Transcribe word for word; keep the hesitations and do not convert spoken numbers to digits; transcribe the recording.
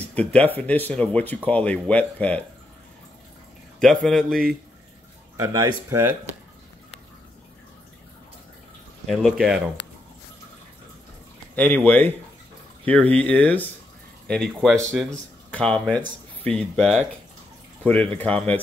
The definition of what you call a wet pet. Definitely a nice pet. And look at him. Anyway, here he is. Any questions, comments, feedback, put it in the comments.